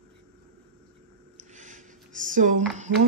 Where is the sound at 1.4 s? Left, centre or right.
Right.